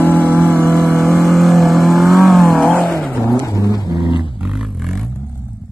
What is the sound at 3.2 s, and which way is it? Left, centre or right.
Vehicle, left.